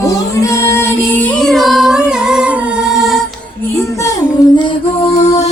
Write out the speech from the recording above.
நீரோட இந்த உலகம்.